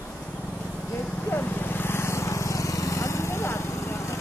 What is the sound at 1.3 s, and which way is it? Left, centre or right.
Vehicle, left.